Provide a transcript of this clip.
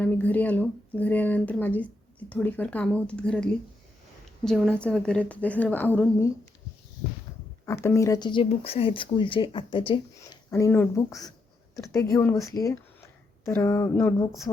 आम्ही घरी आलो. घरी आल्यानंतर माझी थोडीफार कामं होती घरातली, जेवणाचं वगैरे, तर ते सर्व आवरून मी आता मीराचे जे बुक्स आहेत स्कूलचे आत्ताचे आणि नोटबुक्स, तर ते घेऊन बसली आहे. तर नोटबुक्स.